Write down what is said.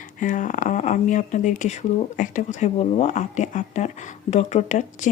হ্যাঁ, আমি আপনাদেরকে শুধু একটা কথাই বলবো, আপনি আপনার ডক্টরটা।